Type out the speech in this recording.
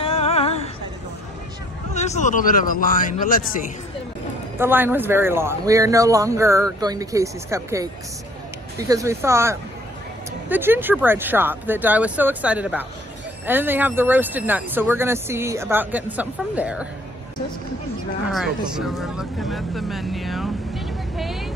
Oh, there's a little bit of a line, but let's see. The line was very long. We are no longer going to Casey's Cupcakes because we thought the gingerbread shop that Di was so excited about. And then they have the roasted nuts, so we're gonna see about getting something from there. All right, so we're looking at the menu.